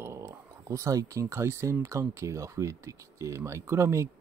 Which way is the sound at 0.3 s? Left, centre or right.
Right.